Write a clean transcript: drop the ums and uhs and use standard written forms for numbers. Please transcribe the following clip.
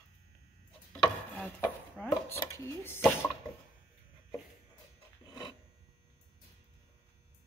Add the front piece.